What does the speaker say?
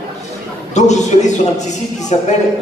Donc je suis allé sur un petit site qui s'appelle